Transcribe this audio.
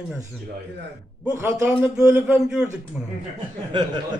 Bu xatoni bo'lib ham ko'rdik buni.